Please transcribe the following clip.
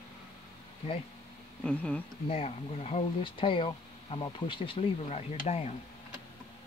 Okay? Mm-hmm. Now I'm going to hold this tail. I'm going to push this lever right here down.